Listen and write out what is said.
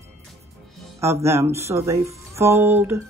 of them so they fold